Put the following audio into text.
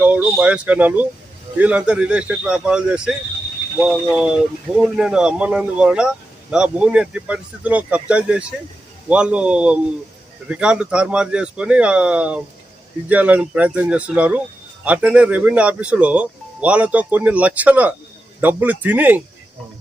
గౌడు, మహేష్ కన్నాలు వీళ్ళంతా real estate వ్యాపారాలు చేసి భూములు నేను అమ్మనందువలన నా భూమిని ఎట్టి పరిస్థితుల్లో కబ్జా చేసి వాళ్ళు రికార్డు తారుమారు చేసుకొని ఇది చేయాలని ప్రయత్నం చేస్తున్నారు. అట్లనే రెవెన్యూ ఆఫీసులో వాళ్ళతో కొన్ని లక్షల డబ్బులు తిని.